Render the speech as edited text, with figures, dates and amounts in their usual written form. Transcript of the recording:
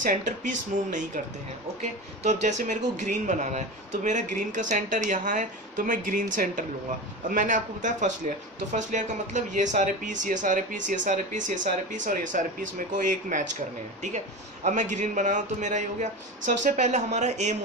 Centre piece move नहीं करते हैं। ओके, तो अब जैसे मेरे को ग्रीन बनाना है तो मेरा ग्रीन का सेंटर यहाँ है, तो मैं ग्रीन सेंटर लूँगा। अब मैंने आपको बताया फर्स्ट लेयर, तो फर्स्ट लेयर का मतलब ये सारे पीस, ये सारे पीस, ये सारे पीस, ये सारे पीस और ये सारे पीस मेरे को एक मैच करने हैं, ठीक है। अब मैं ग्रीन बना रहा हूँ तो मेरा ये हो गया। सबसे पहले हमारा एम।